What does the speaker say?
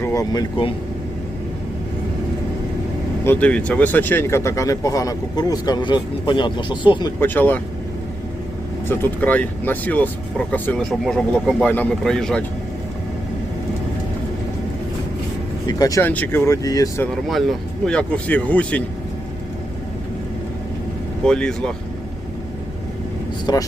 Вам мельком. Ну, дивіться, височенька така непогана кукурузка, вже, ну, понятно, що сохнуть почала. Це тут край на сілос прокосили, щоб можна було комбайнами проїжджати. І качанчики вроді є, все нормально. Ну, як у всіх, гусінь полізла. Страшно.